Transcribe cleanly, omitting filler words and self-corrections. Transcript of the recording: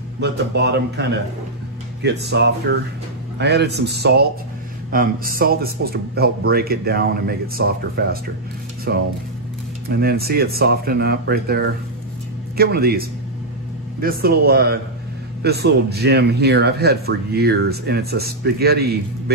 Let the bottom kind of get softer. I added some salt. Salt is supposed to help break it down and make it softer faster. So, and then see it soften up right there. Get one of these. This little gem here I've had for years, and it's a spaghetti.